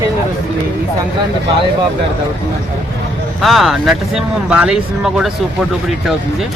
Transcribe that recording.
వస్తుంది ఈ సంక్రాంతి బాలయ్య బాబు గారిది అవుతుందంట. నటసింహం బాలయ్య సినిమా కూడా super duper hit అవుతుంది.